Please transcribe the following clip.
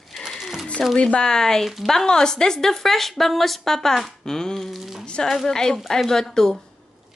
So we buy bangos. That's the fresh bangos, Papa. So I brought two.